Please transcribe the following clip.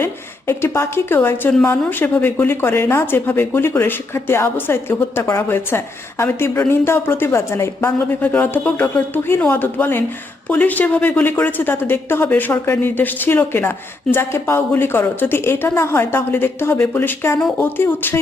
একটি পাখিকেও একজন মানুষ এভাবে গুলি করে না, যেভাবে গুলি করে শিক্ষার্থী আবু সাইদকে হত্যা করা হয়েছে। আমি তীব্র নিন্দা ও প্রতিবাদ জানাই। বাংলা বিভাগের অধ্যাপক ডক্টর তুহিন ওয়াদুদ বলেন, পুলিশ যেভাবে গুলি করেছে তাতে দেখতে হবে সরকারের নির্দেশ ছিল কিনা, যাকে পাও গুলি করো। যদি এটা না হয় তাহলে দেখতে হবে পুলিশ কেন অতি উৎসাহী।